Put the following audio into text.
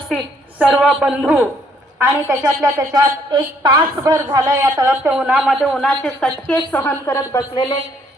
उपस्थित सर्व बंधू आणि त्याच्यातल्या त्याच्यात एक तासभर झालं या तळपत्या उन्हामध्ये उन्हाचे चटके सहन करत बसलेले.